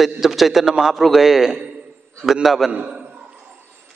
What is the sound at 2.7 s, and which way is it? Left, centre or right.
Speech, right.